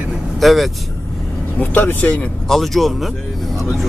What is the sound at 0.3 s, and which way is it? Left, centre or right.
Speech, centre.